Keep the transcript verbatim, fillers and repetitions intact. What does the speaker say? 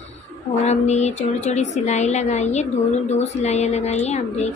और हमने ये चौड़ी चौड़ी सिलाई लगाई है, दोनों दो सिलाइयाँ लगाई है, आप देख।